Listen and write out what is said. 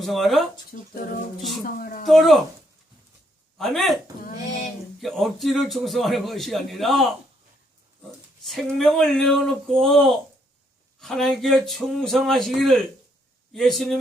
충성하라? 죽도록 충성하라. 죽도록. 아멘. 네. 억지로 충성하는 것이 아니라 생명을 내어놓고 하나님께 충성하시기를 예수님.